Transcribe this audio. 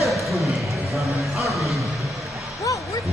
From the Army.